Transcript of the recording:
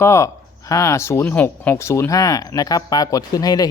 ก็ 506 605 นะครับ ปรากฏขึ้นให้ได้